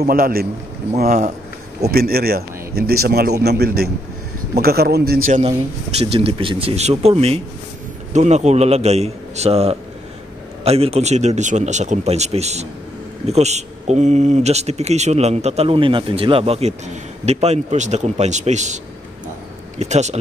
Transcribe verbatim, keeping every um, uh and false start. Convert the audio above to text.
Malalim, yung mga open area, hindi sa mga loob ng building, magkakaroon din siya ng oxygen deficiency. So for me, doon ako lalagay sa I will consider this one as a confined space. Because kung justification lang, tatalunin natin sila. Bakit? Define first the confined space. It has a